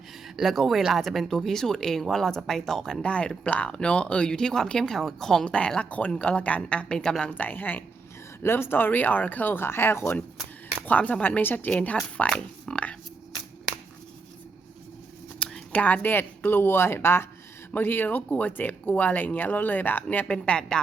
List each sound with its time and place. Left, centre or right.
0.4 s speech: centre
3.1 s speech: left
6.9 s speech: centre
7.3 s speech: left
8.4 s speech: left
10.8 s speech: left
15.7 s speech: left
17.7 s speech: left
20.2 s speech: centre